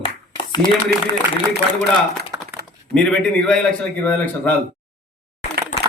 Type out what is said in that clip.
CM relief fund కూడా మీరు పెట్టిన 20 లక్షలకి 20 లక్షలు రాదు.